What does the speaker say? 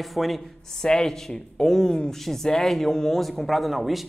iPhone 7 ou um XR ou um 11 comprado na Wish.